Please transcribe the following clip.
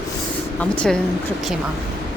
아무튼 그렇게 막.